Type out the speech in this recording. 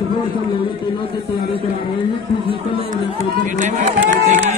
तीनों की तैयारी करा रहे हैं, फिजिकल और।